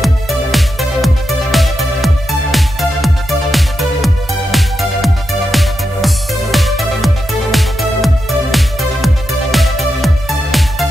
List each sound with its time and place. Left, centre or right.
0.0 s music: centre